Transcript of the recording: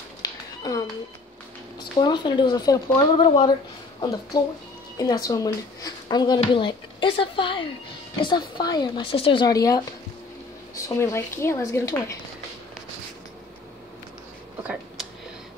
So what I'm finna do is I'm finna pour a little bit of water on the floor, and that's when I'm gonna be like, it's a fire, it's a fire. My sister's already up. So I'm like, yeah, let's get into it. Okay.